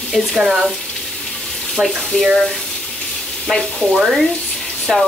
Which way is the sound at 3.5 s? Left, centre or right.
Centre.